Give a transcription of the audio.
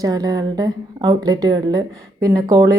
ശാലകളുടെ ഔട്ട്ലെറ്റുകളിൽ, പിന്നെ കോളേജ്.